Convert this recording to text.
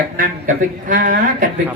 จากนั้นก็ไปหากันไป